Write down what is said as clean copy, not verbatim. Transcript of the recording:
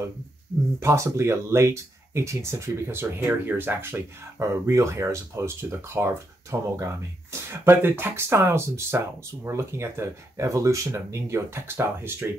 Possibly a late 18th century, because her hair here is actually real hair as opposed to the carved tomogami. But the textiles themselves, when we're looking at the evolution of Ningyo textile history,